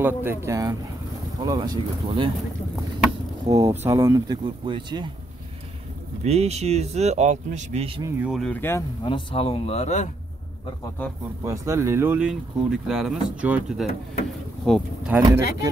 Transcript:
Holatda ekan. Xola, mana shu yerga o'tib olay. Xo'p, salonni bitta ko'rib qo'yaychi. 565 ming yo'l yurgan. Mana salonlari bir qator ko'rib qo'yasizlar. Lilolin ko'riklarimiz joyida. Xo'p, tonirovka.